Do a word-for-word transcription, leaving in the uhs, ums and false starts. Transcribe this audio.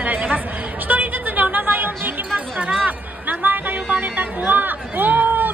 だいてます。一人ずつね、お名前呼んでいきますから、名前が呼ばれた子は、おー。